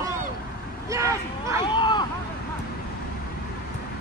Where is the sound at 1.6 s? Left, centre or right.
Centre.